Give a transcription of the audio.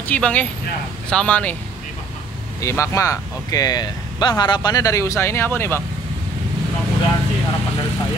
Bang ya? Sama nih. Di Magma. Oke. Bang, harapannya dari usaha ini apa nih, Bang? Mudah-mudahan sih harapan dari saya.